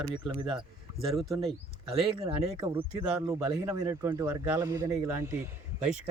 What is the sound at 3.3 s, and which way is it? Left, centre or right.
A man's voice, centre.